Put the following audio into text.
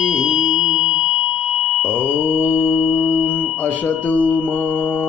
ॐ असतो मा।